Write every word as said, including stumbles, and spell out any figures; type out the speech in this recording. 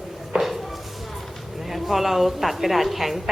นะคะพอเราตัดกระดาษแข็ง